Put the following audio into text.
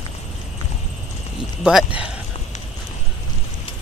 But.